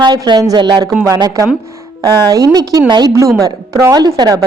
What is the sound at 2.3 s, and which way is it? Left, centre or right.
A woman's voice, right.